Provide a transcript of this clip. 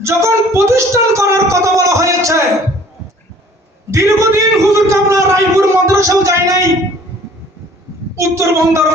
যখন প্রতিষ্ঠান করার কথা বলা হয়েছে, দীর্ঘদিন হুজুর কাবলা রায়পুর মাদ্রাসাও যায় নাই, উত্তরবঙ্গের।